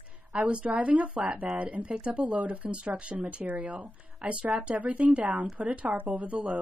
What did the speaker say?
I was driving a flatbed and picked up a load of construction material. I strapped everything down, put a tarp over the load,